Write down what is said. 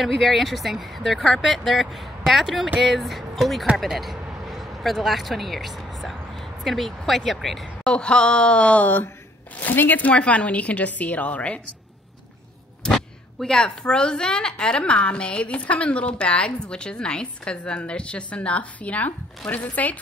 Gonna be very interesting. Their bathroom is fully carpeted for the last 20 years. So it's gonna be quite the upgrade. Oh, I think it's more fun when you can just see it all, right? We got frozen edamame. These come in little bags, which is nice because then there's just enough, you know? What does it say?